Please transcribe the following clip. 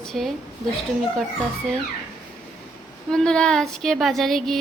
দুষ্টুমি করতেছে। বন্ধুরা, আজকে বাজারে গিয়ে।